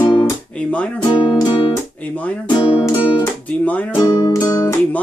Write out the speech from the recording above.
A minor, A minor, D minor, E minor.